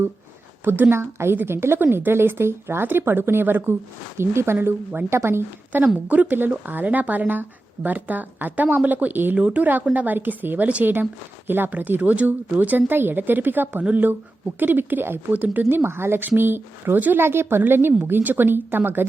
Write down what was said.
పొద్దున 5 గంటలకు నిద్రలేస్తే రాత్రి పడుకునే వరకు ఇంటి పనులు, వంట పని, తన ముగ్గురు పిల్లలు ఆలనా పాలన, భర్త అత్తమామలకు ఏ లోటు రాకుండా వారికి సేవలు చేయడం, ఇలా ప్రతిరోజు రోజంతా ఎడతెరిపిగా పనుల్లో ఉక్కిరిబిక్కిరి అయిపోతుంటుంది మహాలక్ష్మి. రోజులాగే పనులన్నీ ముగించుకొని తమ గది